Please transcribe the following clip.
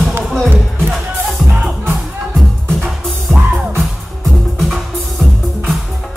Play.